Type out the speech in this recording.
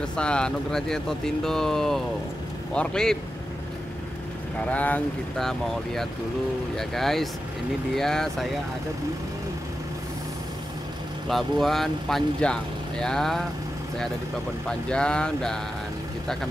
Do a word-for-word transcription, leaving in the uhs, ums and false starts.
Pemirsa Anugerah Jaya Totindo Forklift. Sekarang kita mau lihat dulu ya guys. Ini dia, saya ada di Pelabuhan Panjang ya. Saya ada di Pelabuhan Panjang dan kita akan